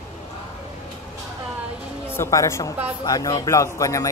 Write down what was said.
Yun yung So para siyang ano, vlog ko na may